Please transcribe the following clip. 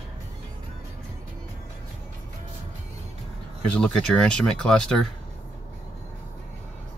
Here's a look at your instrument cluster.